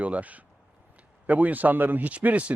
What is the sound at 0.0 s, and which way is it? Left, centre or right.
Speech, right.